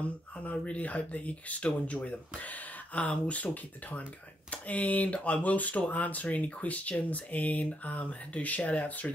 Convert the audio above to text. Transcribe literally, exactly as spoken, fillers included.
And I really hope that you still enjoy them. Um, we'll still keep the time going. And I will still answer any questions and um, do shout outs through.